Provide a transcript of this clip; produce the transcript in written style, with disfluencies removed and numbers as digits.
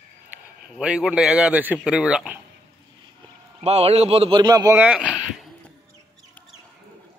வைகுண்ட ஏகாதசி பெருவிழா. வா, வழுக போது பொறுமையாக போங்க.